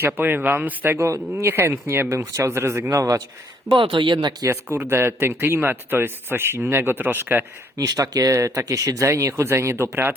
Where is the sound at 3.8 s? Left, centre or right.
Right.